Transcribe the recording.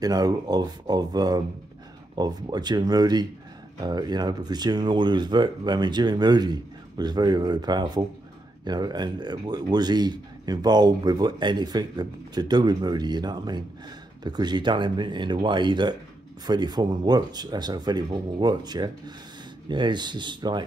You know, of Jimmy Moody, you know, because Jimmy Moody was very, I mean, Jimmy Moody was very, very powerful, you know, and was he involved with anything to do with Moody, you know what I mean? Because he done him in a way that Freddie Foreman works. That's how Freddie Foreman works, yeah? Yeah, it's just like,